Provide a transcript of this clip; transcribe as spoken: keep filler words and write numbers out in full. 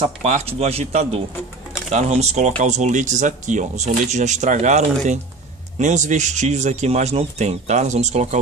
Parte do agitador, tá? Nós vamos colocar os roletes aqui, ó. Os roletes já estragaram, não tem nem os vestígios aqui mais não tem, tá? Nós vamos colocar